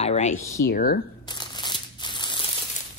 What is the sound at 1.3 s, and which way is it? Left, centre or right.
Crumpling, centre.